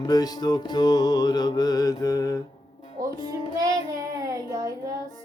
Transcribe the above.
Beş doktora bedel. Oy Sürmene Yaylası.